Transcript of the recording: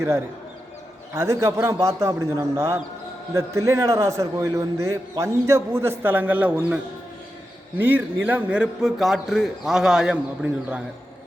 அதுக்கப்புறம் பார்த்தோம் அப்படின்னு சொன்னோம்னா இந்த தில்லை நடராசர் கோயில் வந்து பஞ்சபூத ஸ்தலங்களில் ஒன்று. நீர், நிலம், நெருப்பு, காற்று, ஆகாயம் அப்படின்னு சொல்கிறாங்க.